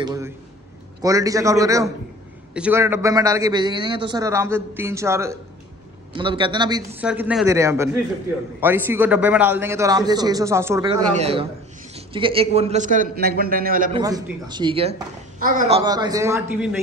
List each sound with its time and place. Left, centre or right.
0.0 s a man's voice: centre
14.0 s a man's voice: centre
15.8 s a man's voice: centre